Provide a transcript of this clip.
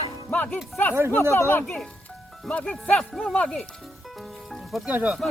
মাগি শেষ এই শুনে তো। মাগি মাগি শেষ মাগি। ফটকে আসো।